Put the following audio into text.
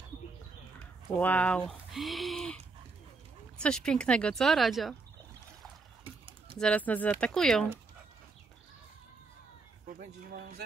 Wow. Coś pięknego, co, Radzio? Zaraz nas zaatakują. Bo będzie mają.